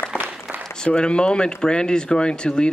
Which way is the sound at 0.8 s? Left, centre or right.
Centre.